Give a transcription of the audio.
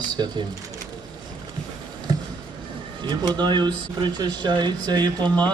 Святим. І подай усі причащаються і помазуються.